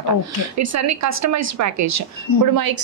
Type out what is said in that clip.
It's అన్ని customized package. ఇప్పుడు మా